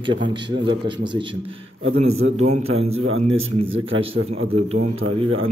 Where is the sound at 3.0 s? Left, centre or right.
Right.